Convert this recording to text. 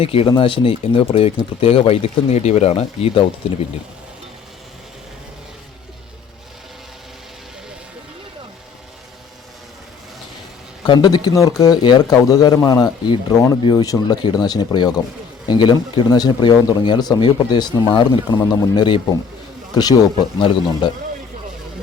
കീടനാശിനി എന്നിവ പ്രയോഗിക്കുന്ന പ്രത്യേക വൈദഗ്ധ്യം നേടിയവരാണ് ഈ ദൗത്യത്തിന് പിന്നിൽ. കണ്ടു നിൽക്കുന്നവർക്ക് ഏറെ കൗതുകകരമാണ് ഈ ഡ്രോൺ ഉപയോഗിച്ചുള്ള കീടനാശിനി പ്രയോഗം. എങ്കിലും കീടനാശിനി പ്രയോഗം തുടങ്ങിയാൽ സമീപ പ്രദേശത്ത് നിന്ന് മാറി നിൽക്കണമെന്ന മുന്നറിയിപ്പും കൃഷിവകുപ്പ് നൽകുന്നുണ്ട്.